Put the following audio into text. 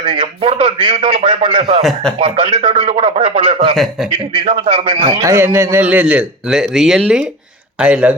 ఎప్పుడుతో జీవితంలో భయపడలేదు సార్. మా తల్లిదండ్రులు కూడా భయపడలేదు సార్. ఇది నిజం సార్. మేము లేదు లేదు, really I love.